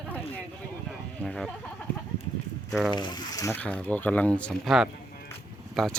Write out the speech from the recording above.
นะครับ ก็นักข่าวก็กำลังสัมภาษณ์ ตา